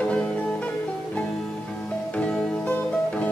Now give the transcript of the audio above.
(no speech)